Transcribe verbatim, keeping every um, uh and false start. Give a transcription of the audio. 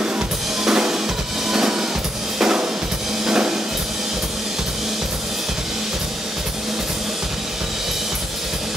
(no speech)